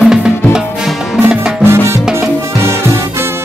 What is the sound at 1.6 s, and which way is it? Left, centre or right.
Salsa music, right.